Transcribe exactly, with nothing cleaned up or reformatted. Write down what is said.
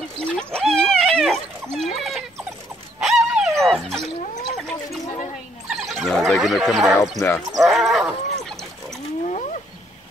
No, they're going to come and help now.